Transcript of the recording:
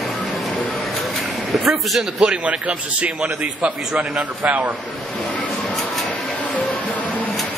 The proof is in the pudding when it comes to seeing one of these puppies running under power.